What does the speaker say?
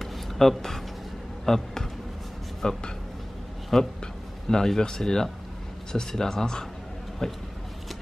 Hop, hop, hop, hop. La reverse, elle est là. Ça, c'est la rare. Ouais.